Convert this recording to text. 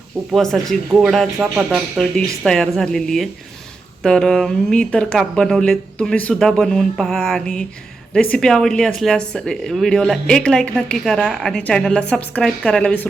उपवासाची गोडाचा पदार्थ डिश तयार झालेली आहे. तर मी तर काप बनवले, तुम्हीसुद्धा बनवून पहा आणि रेसिपी आवडली असल्यास व्हिडिओला एक लाईक नक्की करा आणि चॅनलला सबस्क्राईब करायला विसरू.